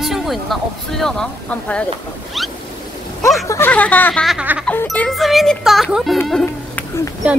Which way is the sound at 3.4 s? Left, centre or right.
Centre.